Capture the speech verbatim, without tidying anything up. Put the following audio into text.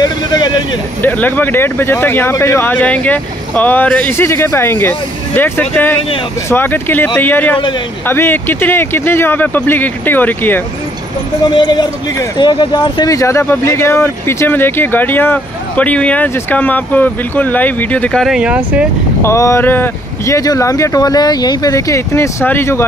डेढ़ बजे तक आ जाएंगे, लगभग डेढ़ बजे तक यहाँ पे जो आ जाएंगे और इसी जगह पे आएंगे। देख सकते हैं स्वागत के लिए तैयारियां। अभी कितने कितने जो यहाँ पे पब्लिक इकट्ठी हो रखी है? कम से कम एक हजार पब्लिक है, एक हजार से भी ज़्यादा पब्लिक है। और पीछे में देखिए गाड़ियाँ पड़ी हुई हैं, जिसका हम आपको बिल्कुल लाइव वीडियो दिखा रहे हैं यहाँ से। और ये जो लांबिया टोल है, यहीं पे देखिए इतनी सारी जो।